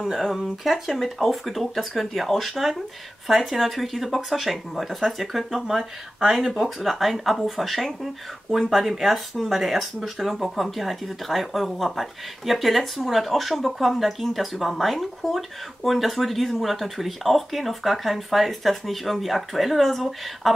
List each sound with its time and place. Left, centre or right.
0.1 s speech: centre